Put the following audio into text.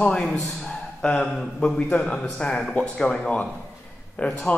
Times when we don't understand what's going on. There are